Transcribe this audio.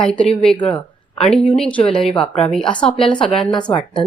काहीतरी वेगळं आणि युनिक ज्वेलरी वापरावी असं आपल्याला सगळ्यांनाच वाटतं.